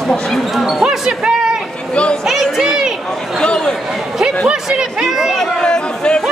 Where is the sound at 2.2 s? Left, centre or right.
Centre.